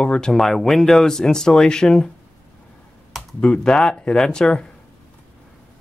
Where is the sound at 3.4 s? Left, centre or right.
Centre.